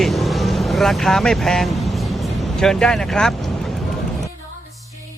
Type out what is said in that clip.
ราคาไม่แพง เชิญได้นะครับ